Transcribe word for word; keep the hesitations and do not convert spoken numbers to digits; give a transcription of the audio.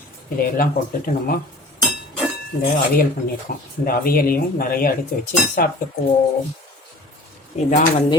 இதையெல்லாம் போட்டுட்டு நம்ம இந்த அவியல் பண்ணியிருக்கோம். இந்த அவியலையும் நிறைய எடுத்து வச்சு சாப்பிட்டுக்குவோம். இதுதான் வந்து.